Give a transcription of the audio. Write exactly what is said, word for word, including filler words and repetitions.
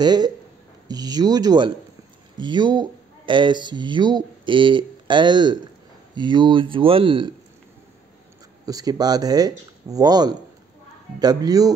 है usual, U S U A L, usual. उसके बाद है वॉल, डब्ल्यू।